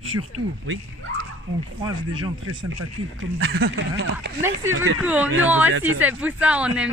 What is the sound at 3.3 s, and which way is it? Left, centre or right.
Speech, right.